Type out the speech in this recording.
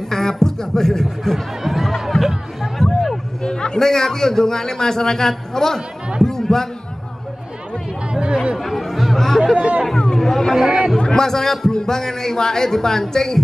Abut kabeh. Ning aku yo ndongakne masyarakat apa? Blumbang. Masyarakat Blumbang enek iwake dipancing.